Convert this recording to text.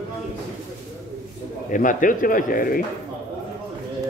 É Matheus e Rogério, hein?